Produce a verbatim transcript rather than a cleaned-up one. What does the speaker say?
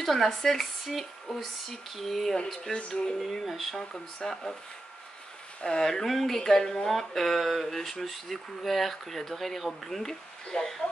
On a celle-ci aussi qui est un petit peu dos nu, machin comme ça, hop. Euh, longue également. Euh, je me suis découvert que j'adorais les robes longues.